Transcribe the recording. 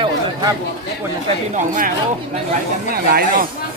นะครับคนแต่พี่น้องมาโอ้หลายๆกันมาหลายเนาะ